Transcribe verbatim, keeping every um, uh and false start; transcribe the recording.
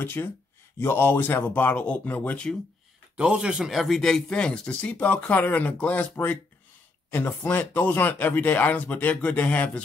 With you. You'll always have a bottle opener with you. Those are some everyday things. The seatbelt cutter and the glass break and the flint, those aren't everyday items, but they're good to have as